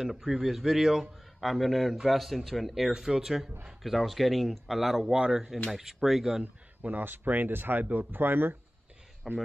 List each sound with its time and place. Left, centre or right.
0.0 s speech: centre
6.4 s speech: right
9.3 s speech: centre